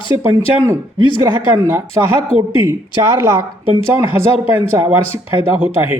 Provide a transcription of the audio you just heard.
895 वीज ग्राहकांना 6,04,55,000 रुपयांचा वार्षिक फायदा होत आहे.